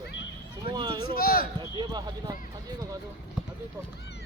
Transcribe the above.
주몽아, 일로 와. 야, 뒤에 봐, 하진아. 하진이가 가져. 하진이 거.